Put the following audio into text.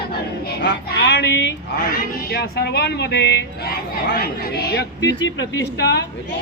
आणि त्या सर्वांमध्ये व्यक्तीची प्रतिष्ठा.